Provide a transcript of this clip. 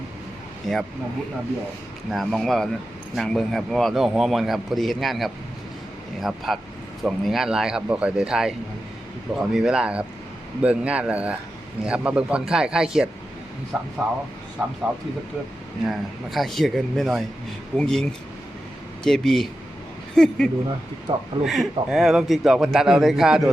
นี่ครับ หน้าบุดหน้าเบี้ยว หน้ามองว่านั่งเบิ่งครับว่าโน่หัวมวนครับพอดีเฮ็ดงานครับนี่ครับพักช่วงนี้งานหลายครับบ่ค่อยได้ถ่ายบ่ค่อยมีเวลาครับ เบิ่งงานแล้วก็นี่ครับมาเบิ่งผ่อนคลายคลายเครียด มีสามสาวสามสาวที่สเกิร์ต มาคลายเครียดกันไม่หน่อยอุ้งยิง JB ดูนะ TikTok อารมณ์ TikTok เออลง TikTok เพิ่นตัดเอาได้ค่าโด